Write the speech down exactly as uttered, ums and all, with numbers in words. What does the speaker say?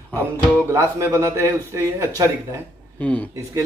हम जो ग्लास में बनाते हैं उससे ये अच्छा दिखता है। हम्म। इसके।